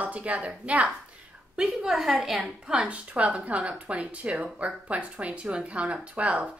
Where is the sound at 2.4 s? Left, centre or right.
Centre.